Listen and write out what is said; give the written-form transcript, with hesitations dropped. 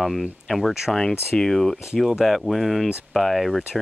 And we're trying to heal that wound by